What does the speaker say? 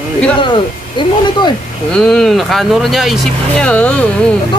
Kita, imo na ito eh. Nakaano run niya, isip niya.